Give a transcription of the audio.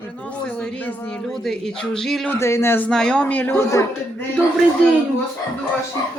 Приносили різні люди, і чужі люди, і незнайомі люди. Добрий день. Господу вашій.